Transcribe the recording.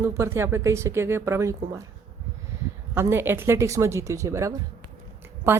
ઉપરથી આપણે કહી શકીએ કે પ્રવીણ કુમાર, આમને એથ્લેટિક્સમાં જીત્યું છે, બરાબર.